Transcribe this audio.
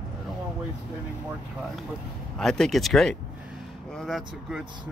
I don't want to waste any more time, but I think it's great. Well, that's a good.